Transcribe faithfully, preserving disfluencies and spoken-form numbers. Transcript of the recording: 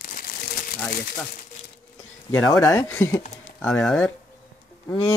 Ahí está. Y era hora, ¿eh? A ver, a ver.